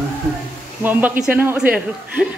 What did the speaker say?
Muambak siya na ho, sir.